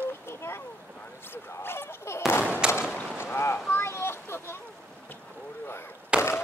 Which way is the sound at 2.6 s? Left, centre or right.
Centre.